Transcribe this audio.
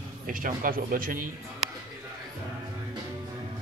Ještě vám ukážu oblečení.